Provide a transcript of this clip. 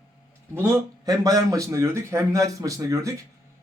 Bunu hem Bayern maçında gördük hem United maçında gördük.